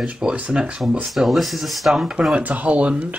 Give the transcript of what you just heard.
But it's the next one, but still, this is a stamp when I went to Holland.